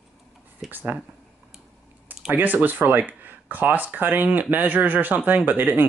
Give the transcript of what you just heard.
Fix that. I guess it was for like cost-cutting measures or something, but they didn't